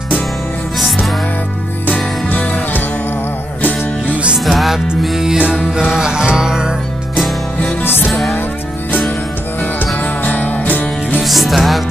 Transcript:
You stabbed me in the heart. You stabbed me in the heart. You stabbed me in the heart. You stabbed.